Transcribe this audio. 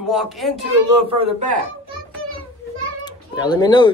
Walk into a little further back. Now let me know.